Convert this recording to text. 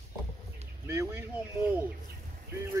May we who mourn be.